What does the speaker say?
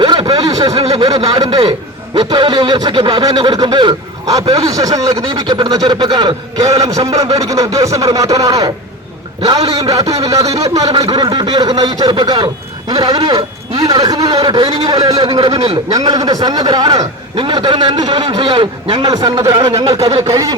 ഓരോ പോലീസ് സ്റ്റേഷനിലും ഒരു നാടിന്റെ എത്ര വലിയ ഉയർച്ചയ്ക്ക് പ്രാധാന്യം കൊടുക്കുമ്പോൾ ആ പോലീസ് സ്റ്റേഷനിലേക്ക് നിയമിക്കപ്പെടുന്ന ചെറുപ്പക്കാർ കേവലം ശമ്പളം മേടിക്കുന്ന ഉദ്യോഗസ്ഥന്മാർ മാത്രമാണോ? രാവിലെയും രാത്രിയും ഇല്ലാതെ 24 മണിക്കൂറും ഡ്യൂട്ടി എടുക്കുന്ന ഈ ചെറുപ്പക്കാർ, ഇവരതിന് ഈ നടക്കുന്ന ഒരു ട്രെയിനിങ് പോലെയല്ലേ നിങ്ങളുടെ മുന്നിൽ? ഞങ്ങൾ ഇതിന്റെ സന്നദ്ധരാണ്. നിങ്ങൾ തരുന്ന എന്ത് ജോലിയും ചെയ്യാൻ ഞങ്ങൾ സന്നദ്ധരാണ്. ഞങ്ങൾക്കതിന് കഴിയും.